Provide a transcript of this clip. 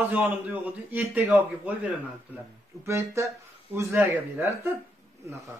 Hozir yonimda yo'q edi, ertaga olib kelib qo'yib beraman debdilar. U paytda o'zlariga berardi unaqa.